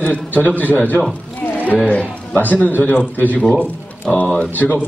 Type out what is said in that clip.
이제 저녁 드셔야죠? 네. 맛있는 저녁 드시고, 즐겁.